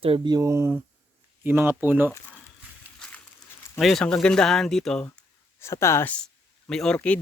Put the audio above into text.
Yung mga puno. Ngayon, ang kagandahan dito, sa taas, may orchid.